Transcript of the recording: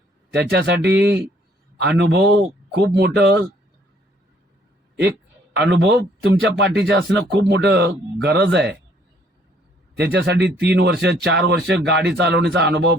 त्याच्यासाठी अनुभव खूप मोठं, एक अनुभव तुमच्या पाठीचे असणं खूप मोठं गरज आहे. त्याच्यासाठी 3 वर्ष, 4 वर्ष गाडी चालवण्याचा अनुभव.